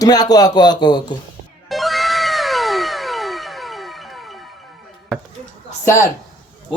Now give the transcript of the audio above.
তুমি আঁকো আঁকো আঁকো আঁকো। স্যার।